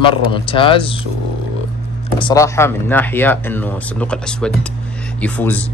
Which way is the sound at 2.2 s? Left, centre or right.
Centre.